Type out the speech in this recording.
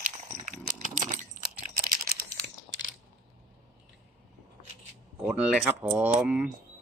คนเลยครับผม